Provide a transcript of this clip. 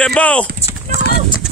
That ball.